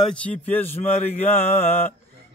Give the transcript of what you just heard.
چی پێشمەرگە.